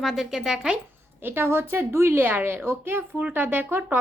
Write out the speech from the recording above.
তোমাদেরকে দেখাই, এটা হচ্ছে দুই লেয়ারের। ওকে, ফুলটা দেখো।